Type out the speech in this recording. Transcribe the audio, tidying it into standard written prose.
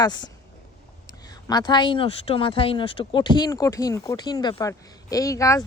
মাথাই নষ্ট, মাথাই নষ্ট, কঠিন কঠিন কঠিন ব্যাপার এই গাছ।